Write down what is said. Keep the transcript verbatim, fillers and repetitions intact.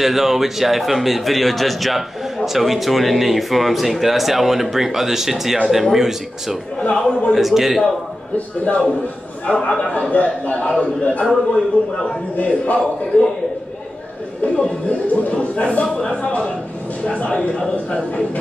Along with y'all, you feel me? Video just dropped, so we tuning in, you feel what I'm saying? Cause I said I want to bring other shit to y'all than music, so let's get it. I don't, I, I, I don't do that. I don't want to go in your room without you there. Oh, okay, cool. Yeah. That's how, that's how I, that's how I, I was kind of.